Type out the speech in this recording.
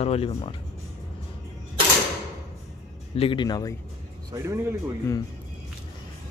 वाली बीमार लिखड़ी ना भाई। साइड में निकली गोली।